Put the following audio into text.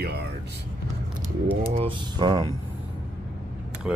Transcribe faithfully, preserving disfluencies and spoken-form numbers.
Yards. Awesome.